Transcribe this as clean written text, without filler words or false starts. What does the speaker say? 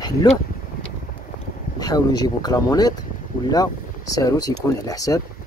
نحلوه، نحاولوا نجيبو clé à molette ولا ساروت يكون على حساب.